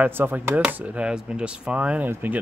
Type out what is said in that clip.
Itself like this, it has been just fine, and it's been getting